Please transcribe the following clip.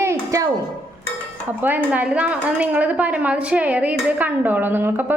Late ആവും. അപ്പോൾ എന്തായാലും നിങ്ങളിത് പരമാവധി ഷെയർ ചെയ്ത് കണ്ടോളൂ. നിങ്ങൾക്കപ്പോൾ.